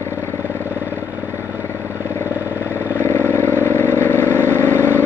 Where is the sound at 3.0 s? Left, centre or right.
Left.